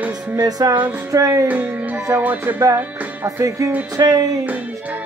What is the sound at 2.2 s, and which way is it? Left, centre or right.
Music, right.